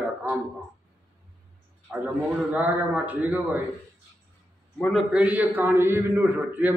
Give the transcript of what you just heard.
काम का। अच्छा, मैं उड़ै जा गया, मैं ठीक है भाई। मैंने फिर ये कहानी भी न्यू सोची है।